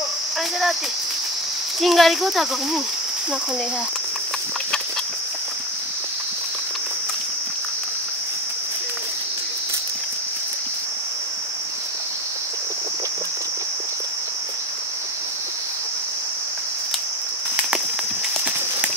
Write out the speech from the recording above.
Ai jara ti. Chingari ko ta ko ni. Na khole ha.